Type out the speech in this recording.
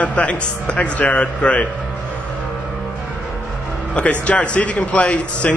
Thanks, Jared. Great. Okay, so Jared, see if you can play Sing.